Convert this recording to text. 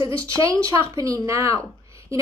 So there's change happening now.